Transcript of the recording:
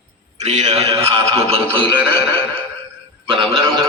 ప్రియ ఆత్మబంధువులారా, మనందరం.